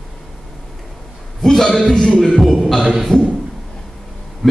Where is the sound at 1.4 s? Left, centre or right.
Centre.